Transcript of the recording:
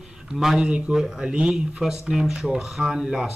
ما دې ځای کې علي first name، شو خان last.